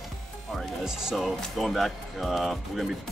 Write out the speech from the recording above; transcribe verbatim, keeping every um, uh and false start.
All right, guys, so going back, uh, we're gonna be